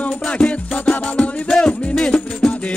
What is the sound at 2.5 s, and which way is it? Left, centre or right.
Music, left.